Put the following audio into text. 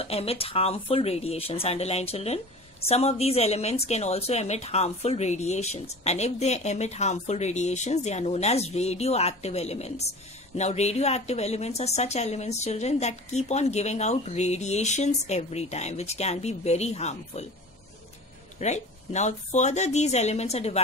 Emit harmful radiations. Underline, children. Some of these elements can also emit harmful radiations, and if they emit harmful radiations, they are known as radioactive elements. Now, radioactive elements are such elements, children, that keep on giving out radiations every time, which can be very harmful, right? Now, further, these elements are divided.